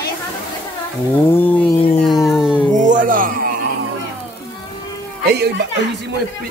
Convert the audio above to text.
Voilà. Ey, hoy hicimos.